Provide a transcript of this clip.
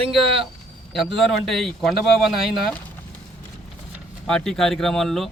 ఇంకా ఎంత దారుణం అంటే ఈ కొండబాబు అని ఆయన పార్టీ కార్యక్రమాల్లో.